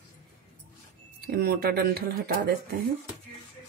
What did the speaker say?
ये मोटा डंठल हटा देते हैं।